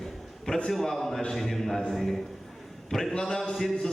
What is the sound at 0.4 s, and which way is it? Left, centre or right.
A man's voice, centre.